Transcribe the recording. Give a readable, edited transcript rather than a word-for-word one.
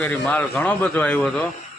માલ ઘણો બધો આવ્યો હતો.